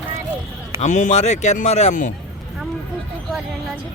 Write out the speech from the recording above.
আম্মু মারে? কেন মারে আম্মু? আম্মু কিছু করে না।